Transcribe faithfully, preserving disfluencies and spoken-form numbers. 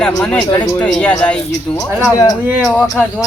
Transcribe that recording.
મને ઘડીક તો યાદ આવી ગયું તું હો. અલા હું એ વખત.